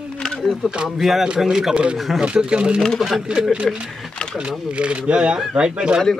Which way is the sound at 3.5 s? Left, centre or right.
Right.